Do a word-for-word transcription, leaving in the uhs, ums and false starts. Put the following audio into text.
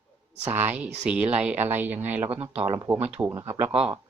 สายสีอะไรอะไรยังไงเราก็ต้องต่อลำโพงให้ถูกนะครับ แล้วก็